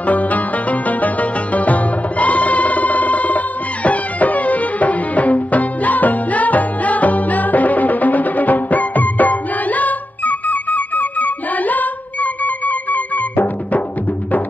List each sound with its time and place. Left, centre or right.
0.0 s music: left